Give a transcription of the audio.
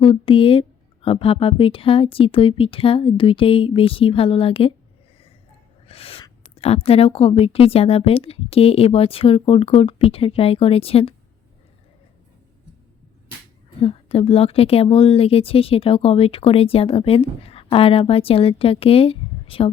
দিয়ে ভাপা পিঠা, চিতই পিঠা দুইটাই বেশি ভালো লাগে। আপনারাও কমেন্টে জানাবেন কে এবছর কোন কোন পিঠা ট্রাই করেছেন। তো ব্লগটা কেমন লেগেছে সেটাও কমেন্ট করে জানাবেন। আর আমার চ্যানেলটাকে সব।